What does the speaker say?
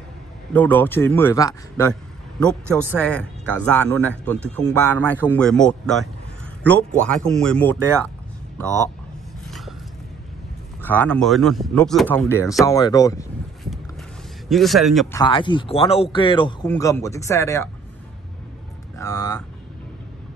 Đâu đó trên 10 vạn. Đây, lốp theo xe cả dàn luôn này, tuần thứ 03 năm 2011. Đây, lốp của 2011 đây ạ. Đó, khá là mới luôn. Lốp dự phòng để đằng sau này rồi. Những cái xe nhập Thái thì quá là ok rồi. Khung gầm của chiếc xe đây ạ. Đó.